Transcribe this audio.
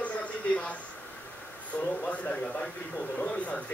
差がついています。その早稲田にはバイクリポート野上さん。